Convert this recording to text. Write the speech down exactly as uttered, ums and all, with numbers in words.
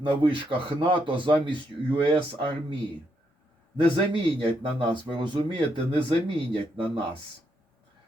На вишках НАТО замість U S Army. Не замінять на нас, ви розумієте, не замінять на нас.